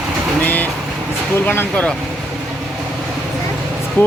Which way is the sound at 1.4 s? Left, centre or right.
Left.